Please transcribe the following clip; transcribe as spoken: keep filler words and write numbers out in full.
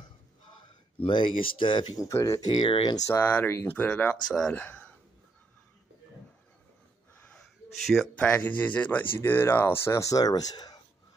Mail your stuff. You can put it here inside or you can put it outside. Ship packages, it lets you do it all. Self-service.